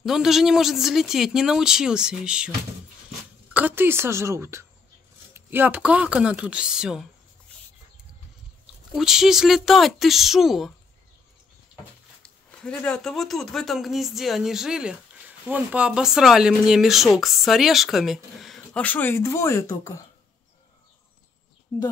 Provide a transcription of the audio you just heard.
Да он даже не может взлететь, не научился еще. Коты сожрут. И обкакано тут все. Учись летать, ты шо? Ребята, вот тут, в этом гнезде они жили. Вон пообосрали мне мешок с орешками. А шо, их двое только? Да.